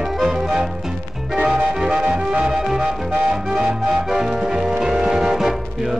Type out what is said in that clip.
يا.